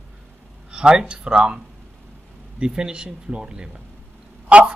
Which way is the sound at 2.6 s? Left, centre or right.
Centre.